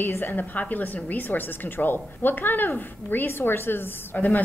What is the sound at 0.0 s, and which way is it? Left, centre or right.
A woman's voice, left.